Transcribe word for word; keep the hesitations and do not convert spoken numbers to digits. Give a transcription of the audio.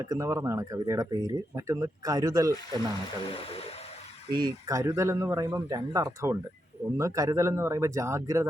നടക്കുന്നവർ എന്നാണ് കവിതയുടെ പേര്. മറ്റൊന്ന് കരുതൽ എന്നാണ് കവിതയുടെ പേര്. ഈ കരുതൽ എന്ന് പറയുമ്പം രണ്ടർത്ഥമുണ്ട്. ഒന്ന്, കരുതൽ എന്ന് പറയുമ്പോൾ ജാഗ്രത.